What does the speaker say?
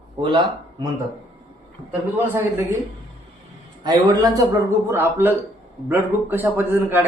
ओला म्हणतात. तर मी तुम्हाला सांगितलं की आईवडिलांच्या ब्लड ग्रुपवर आपलं ब्लड ग्रुप कशा पद्धतीने काढायचं.